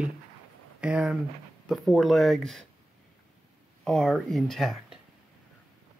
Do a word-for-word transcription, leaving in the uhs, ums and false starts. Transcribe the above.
And the four legs are intact.